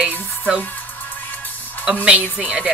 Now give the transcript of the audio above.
So amazing.